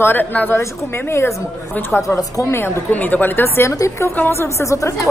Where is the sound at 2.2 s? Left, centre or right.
Left.